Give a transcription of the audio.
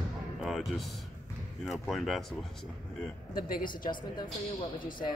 Just, you know, playing basketball. So, yeah. The biggest adjustment, though, for you, what would you say?